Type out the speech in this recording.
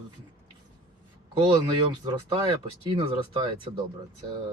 Коло знайомств зростає, постійно зростає, це добре. Це